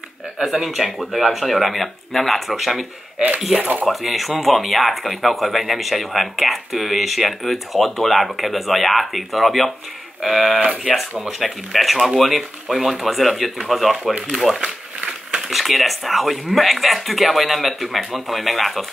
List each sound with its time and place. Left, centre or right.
0.4 s speech: centre
15.0 s a sound: centre
15.5 s speech: centre